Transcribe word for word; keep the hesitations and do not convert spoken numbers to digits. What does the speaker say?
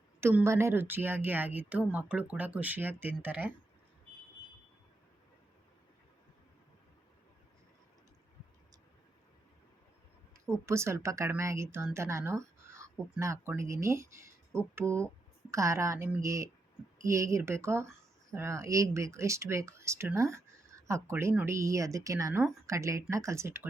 ತುಂಬಾ ರುಚಿಯಾಗಿ ಆಗಿತ್ತು, ಮಕ್ಕಳು ಕೂಡ ಖುಷಿಯಾಗಿ ತಿಂತಾರೆ. ಉಪ್ಪು ಸ್ವಲ್ಪ ಕಡಿಮೆ ಆಗಿತ್ತು ಅಂತ ನಾನು ಉಪ್ಪನ್ನ ಹಾಕ್ಕೊಂಡಿದ್ದೀನಿ. ಉಪ್ಪು ಖಾರ ನಿಮಗೆ ಹೇಗಿರಬೇಕೋ, ಹೇಗೆ ಬೇಕು, ಎಷ್ಟು ಬೇಕೋ ಅಷ್ಟನ್ನು ಹಾಕ್ಕೊಳ್ಳಿ. ನೋಡಿ, ಈ ಅದಕ್ಕೆ ನಾನು ಕಡಲೆ ಹಿಟ್ಟನ್ನ ಕಲಸಿಟ್ಕೊಂಡು.